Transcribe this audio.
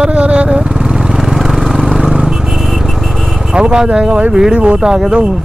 अरे अरे अरे, अब कहाँ जाएगा भाई, भीड़ ही बहुत आगे तो।